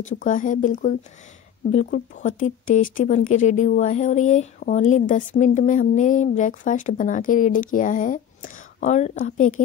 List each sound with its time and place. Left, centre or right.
0.0 s speech: left